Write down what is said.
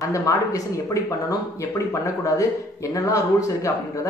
அந்த மாடிஃபிகேஷன் எப்படி பண்ணணும், எப்படி பண்ணக்கூடாது, என்னெல்லாம் ரூல்ஸ் இருக்குது அப்படின்றத.